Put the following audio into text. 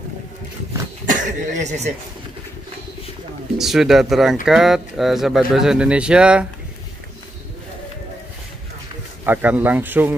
Sudah terangkat, sahabat Bahasa Indonesia akan langsung.